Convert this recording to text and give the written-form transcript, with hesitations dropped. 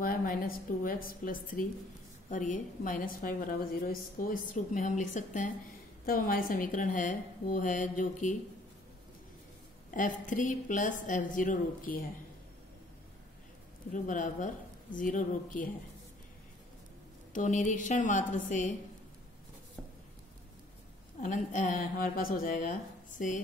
Y minus 2x plus 3 और ये -5 बराबर 0, इसको इस रूप में हम लिख सकते हैं। तब हमारे समीकरण है वो है जो कि f3 plus f0 रूप की है, 0 बराबर 0 रूप की है। तो निरीक्षण मात्र से अनंत हमारे पास हो जाएगा से।